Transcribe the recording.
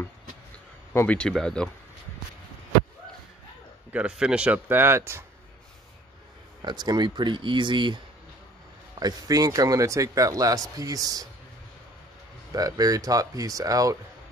Won't be too bad though. Got to finish up that. That's going to be pretty easy. I think I'm going to take that last piece, that very top piece out.